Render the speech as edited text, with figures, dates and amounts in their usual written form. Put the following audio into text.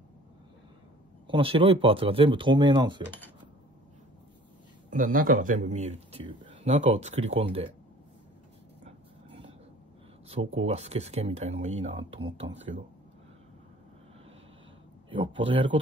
この白いパーツが全部透明なんですよ。だから中が全部見えるっていう。中を作り込んで、装甲がスケスケみたいのもいいなと思ったんですけど、よっぽどやること